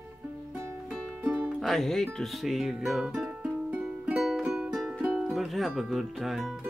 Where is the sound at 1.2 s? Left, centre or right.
Centre.